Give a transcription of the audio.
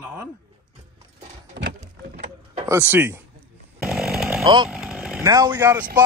On? Let's see. Oh, now we got a spot.